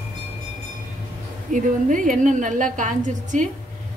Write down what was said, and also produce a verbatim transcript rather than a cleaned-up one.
இது வந்து எண்ணெய் நல்லா காஞ்சிருச்சு.